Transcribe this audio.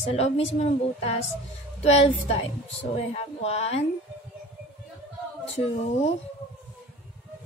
Sa loob mismo ng butas, 12 times. So, we have 1, 2,